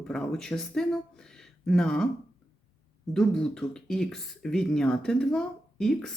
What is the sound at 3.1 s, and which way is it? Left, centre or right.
Speech, centre.